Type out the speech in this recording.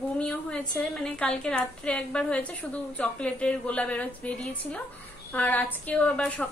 বমিও হয়েছে, মানে কালকে রাত্রে একবার হয়েছে, শুধু চকলেটের গোলা বেরিয়েছিল। আর আজকেও আবার।